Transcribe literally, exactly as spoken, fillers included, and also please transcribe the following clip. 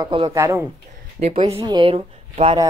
Colocaram um. Depois vieram para.